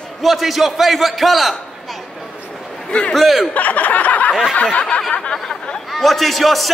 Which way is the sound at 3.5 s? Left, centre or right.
Left.